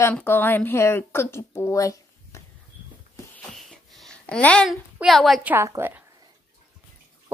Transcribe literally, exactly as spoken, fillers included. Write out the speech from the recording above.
I'm calling him Hairy Cookie Boy. And then we got white chocolate.